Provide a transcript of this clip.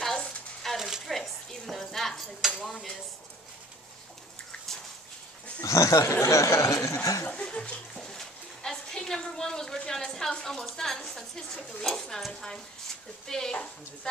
House out of bricks, even though that took the longest. As pig number one was working on his house almost done, since his took the least amount of time, the big